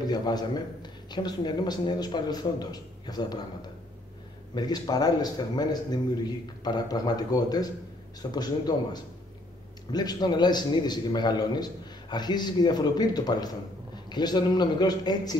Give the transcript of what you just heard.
Διαβάζαμε και είχαμε στο μυαλό μας ένα είδος παρελθόντος για αυτά τα πράγματα. Μερικές παράλληλες φτιαγμένες πραγματικότητες στο υποσυνείδητό μας. Βλέπεις, όταν αλλάζει συνείδηση και μεγαλώνεις, αρχίζεις και διαφοροποιείται το παρελθόν. Και λες, όταν ήμουν μικρός έτσι.